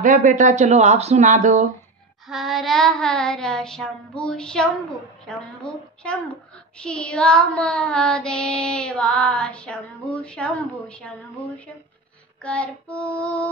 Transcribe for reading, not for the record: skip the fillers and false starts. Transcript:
काव्या बेटा, चलो आप सुना दो। हर हर शंभु शंभु शंभु शंभु शिवा महादेवा शंभु शंभु शंभु शंभु। कर्पूर।